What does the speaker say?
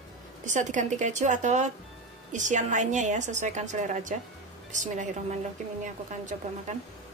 Bisa diganti keju atau isian lainnya ya, sesuaikan selera aja. Bismillahirrahmanirrahim. Ini aku akan coba makan.